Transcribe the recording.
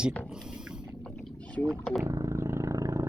Supo.